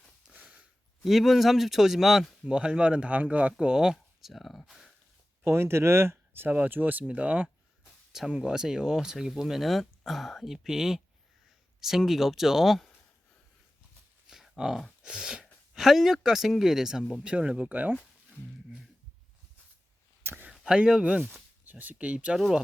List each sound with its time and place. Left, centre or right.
0.3 s a sound: right
1.0 s speech: centre
2.5 s speech: centre
3.9 s speech: centre
5.5 s speech: right
6.5 s speech: right
8.3 s speech: centre
14.3 s a sound: centre
15.0 s speech: centre
17.2 s speech: centre
20.5 s speech: centre
21.6 s speech: right
22.4 s speech: centre